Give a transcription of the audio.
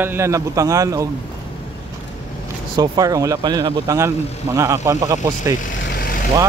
Nila nabutangan og so far ang wala pa nila nabutangan mga kuan pa ka poste.